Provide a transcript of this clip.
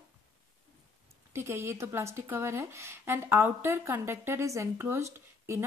ठीक है, ये तो प्लास्टिक कवर है, and outer conductor is enclosed in.